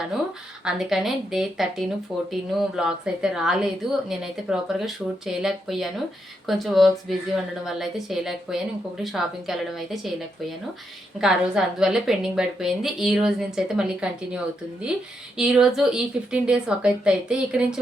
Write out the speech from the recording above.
అందుకనే day 13, 14 vlogs అయితే రాలేదు. నేనైతే ప్రాపర్గా షూట్ చేయలేకపోయాను. కొంచెం వర్క్స్ బిజీ ఉండడం వల్ల అయితే చేయలేకపోయాను. ఇంకొకటి షాపింగ్కి వెళ్ళడం అయితే చేయలేకపోయాను. ఇంకా ఆ రోజు అందువల్లే పెండింగ్ పడిపోయింది. ఈ రోజు నుంచి అయితే మళ్ళీ కంటిన్యూ అవుతుంది. ఈ రోజు ఈ 15 డేస్ ఒక ఎత్తు అయితే, ఇక నుంచి.